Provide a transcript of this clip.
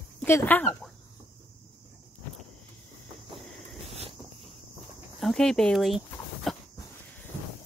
Get out. Okay, Bailey.